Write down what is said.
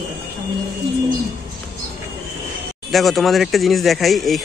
দেখো তোমাদের একটা জিনিস দেখাই।